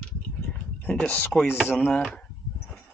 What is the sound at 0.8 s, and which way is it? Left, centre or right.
Speech, centre.